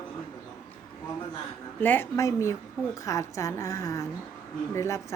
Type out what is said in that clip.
และไม่มีผู้ขาดสารอาหารได้รับ